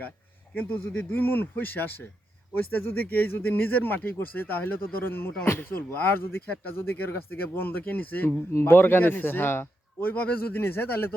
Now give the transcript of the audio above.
কিন্তু যদি 2 মণ পয়সা আসে, ওইটা যদি কেউ যদি নিজের মাটি করছে তাহলে তো ধরুন মোটামুটি চলবো। আর যদি ক্ষেতটা যদি কেউ কাছ থেকে বন্ধকে নিছে, বর্গা নিছে, হ্যাঁ, ওইভাবে যদি নিছে তাহলে তো।